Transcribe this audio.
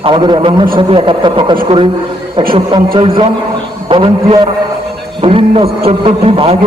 আমাদের অ্যালুমনির সাথে একাত্মতা প্রকাশ করে 150 জন ভলেন্টিয়ার বিভিন্ন 14টি ভাগে।